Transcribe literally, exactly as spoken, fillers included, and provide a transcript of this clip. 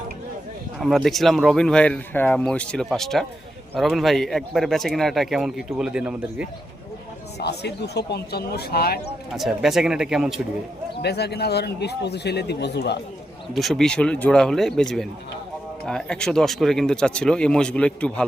আমরা দেখছিলাম রবিন ভাইয়ের আহ, মহিষ ছিল পাঁচটা। রবিন ভাই, একবারে বেচা কেনাটা কেমন কি একটু বলে দিন আমাদেরকে। চাষি দুশো পঞ্চান্ন ষাট। আচ্ছা, বেচা কেনাটা কেমন ছুটবে? বেচা কিনা ধরেন বিশ পঁচিশ হলে দিব জোড়া। দুশো বিশ হলে জোড়া হলে বেচবেন। একশো দশ করে কিন্তু চাচ্ছিল। এই মহিষগুলো একটু ভালো।